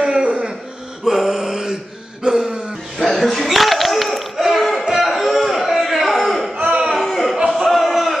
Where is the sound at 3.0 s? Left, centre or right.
Centre.